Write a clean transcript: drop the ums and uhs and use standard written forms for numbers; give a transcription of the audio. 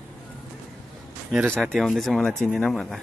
मेरो साथी आउँदैछ, मलाई चिनेन पनि होला।